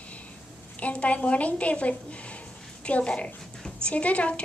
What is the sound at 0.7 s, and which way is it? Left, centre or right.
A woman's voice, left.